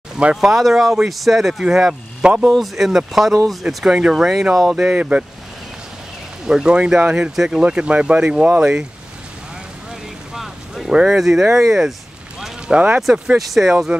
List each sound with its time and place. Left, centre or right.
0.4 s speech: centre
2.5 s speech: centre
6.4 s speech: centre
10.3 s a sound: centre
11.0 s speech: centre
12.4 s boat: centre
13.4 s speech: centre